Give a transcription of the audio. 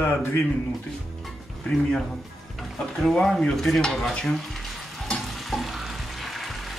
2 минуты примерно. Открываем ее, переворачиваем.